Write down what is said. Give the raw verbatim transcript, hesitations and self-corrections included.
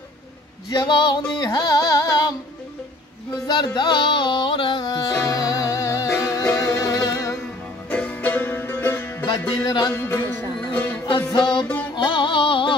جوانی هم گذر دارد، به دل رنج و عذاب و.